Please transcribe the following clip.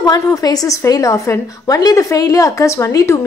One who faces fail often, only the failure occurs only to